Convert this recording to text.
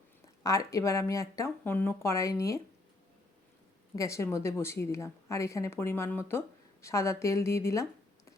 আর এবার আমি একটা অন্য কড়াই নিয়ে গ্যাসের মধ্যে বসিয়ে দিলাম। আর এখানে পরিমাণ মতো সাদা তেল দিয়ে দিলাম।